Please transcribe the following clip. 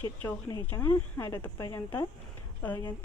ជាតិចូលគ្នាអញ្ចឹងហើយដល់ទៅពេលអញ្ចឹងទៅយើង។